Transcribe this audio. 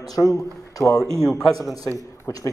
Through to our EU presidency, which